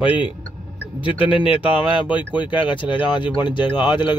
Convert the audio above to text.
भाई जितने नेता हैं भाई, कोई कहेगा चले जा, हाँ जी बन जाएगा। आज लग।